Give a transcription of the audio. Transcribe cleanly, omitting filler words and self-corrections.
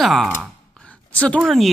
呀，这都是你。